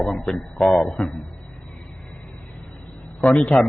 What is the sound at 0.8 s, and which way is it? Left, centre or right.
Speech, centre.